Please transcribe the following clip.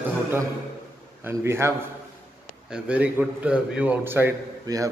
The hotel, and we have a very good view outside. We have.